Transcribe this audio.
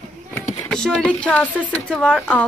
Şöyle kase seti var.